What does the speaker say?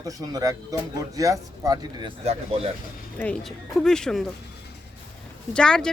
কত সুন্দর, একদম gorgeous party dress যাকে বলে আর কি। এই যে খুবই সুন্দর, যার।